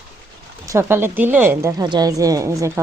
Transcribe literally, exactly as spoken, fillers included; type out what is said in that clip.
সকালে দিলে দেখা যায় যে এই যে।